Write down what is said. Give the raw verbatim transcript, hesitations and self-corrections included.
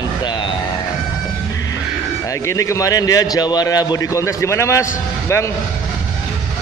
Mantap. Nah, ini kemarin dia jawara body contest di mana, Mas? Bang?